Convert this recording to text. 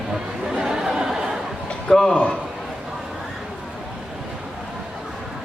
ก็